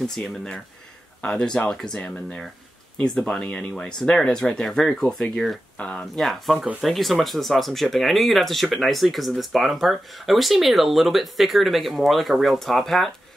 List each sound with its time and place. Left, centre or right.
0.0 s speech: centre
5.8 s speech: centre
6.1 s speech: centre